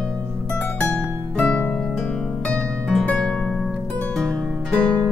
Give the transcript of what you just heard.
(no speech)